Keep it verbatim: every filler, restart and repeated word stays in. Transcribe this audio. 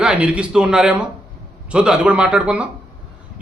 ఆయన ఇరికిస్తూ ఉన్నారేమో చూద్దాం, అది కూడా మాట్లాడుకుందాం.